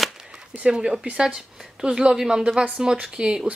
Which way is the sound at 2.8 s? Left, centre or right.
Right.